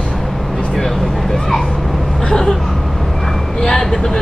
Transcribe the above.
You still have good. Yeah, definitely.